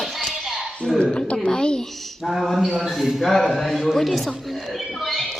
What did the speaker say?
อันต่อไป ถ้าวันนี้วันศีลก็ใส่อยู่ อุ้ยได้สองอัน